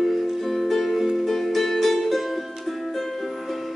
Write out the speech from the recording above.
(no speech)